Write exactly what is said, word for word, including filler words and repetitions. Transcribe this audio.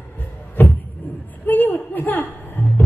ไม่หยุดนะ